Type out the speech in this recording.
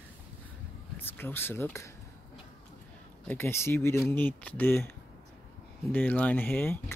Let's closer look. You can see we don't need the line here.